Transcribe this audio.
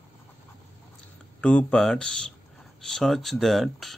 Two parts such that.